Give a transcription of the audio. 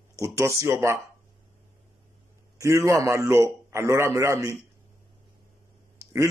Kò tọ́ sí ọba kí Rilwan máa lọ àlọ́ rámirámi.